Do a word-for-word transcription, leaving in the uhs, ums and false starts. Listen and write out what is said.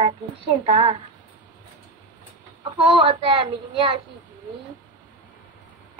သည် ရှင့်သား။ အဖိုးအသက်မည်မျှရှိသနည်း။